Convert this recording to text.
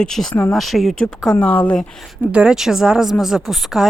На наші YouTube канали. До речі, зараз ми запускаємо.